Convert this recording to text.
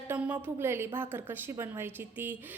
टम्म फुगलेली भाकर कशी बनवायची ती.